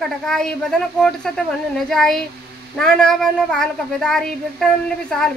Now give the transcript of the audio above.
कटकाई, बदन कोट सत वन न जाई। नाना वन बाल कपिदारी, विकटन विशाल।